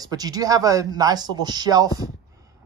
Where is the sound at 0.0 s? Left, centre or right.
Centre.